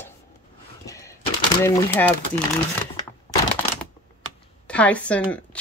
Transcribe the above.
And then we have the Tyson.